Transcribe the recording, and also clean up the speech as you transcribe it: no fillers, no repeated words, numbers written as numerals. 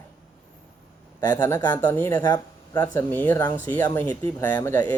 แต่สถานการณ์ตอนนี้นะครับ รัศมีรังสีอำมหิตที่แผ่มาจากเอ